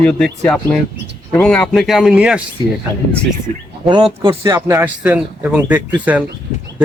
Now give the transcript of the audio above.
দেখছি আপনি, এবং আপনাকে আমি নিয়ে আসছি এখানে, অনুরোধ করছি আপনি আসছেন এবং দেখতেছেন।